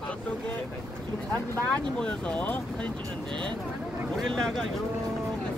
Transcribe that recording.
저쪽에 지금 사람들이 많이 모여서 사진 찍는데 고릴라가 이렇게.